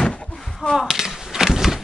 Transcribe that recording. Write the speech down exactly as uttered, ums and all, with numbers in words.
Oh.